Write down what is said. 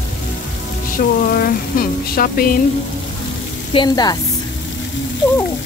Sure. Shopping. Tiendas. Ooh.